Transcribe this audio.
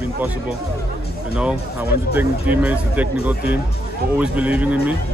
Been possible. I want to thank the teammates, the technical team, for always believing in me.